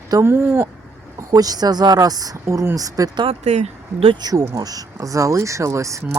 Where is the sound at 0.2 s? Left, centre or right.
Right.